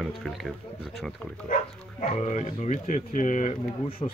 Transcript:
Otprilike izračunati koliko je. Novitet je mogućnost.